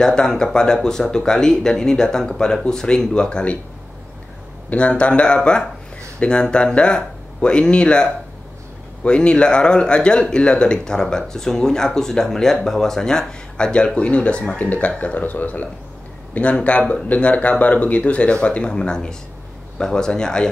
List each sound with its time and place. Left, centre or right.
0.0 s speech: centre
4.6 s speech: left